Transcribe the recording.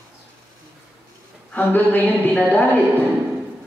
Hanggang ngayon dinadalit.